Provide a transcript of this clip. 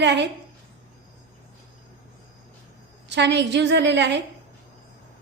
आहेत, छान एकजीव झालेले आहेत.